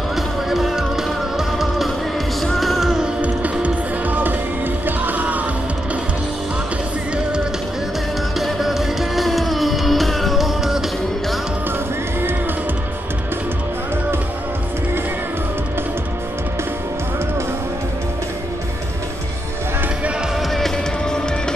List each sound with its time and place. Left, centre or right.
0.1 s music: centre
2.4 s music: centre
3.2 s music: right
8.4 s music: centre
20.5 s music: centre